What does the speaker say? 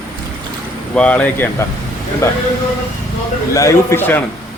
വാളയൊക്കെ ഉണ്ടാ, കണ്ടാ, ലൈവ് ഫിഷാണ്.